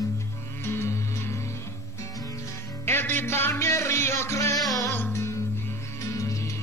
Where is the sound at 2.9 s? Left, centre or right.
Left.